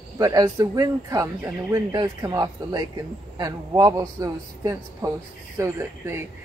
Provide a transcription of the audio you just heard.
But as the wind comes, and the wind does come off the lake and wobbles those fence posts so that they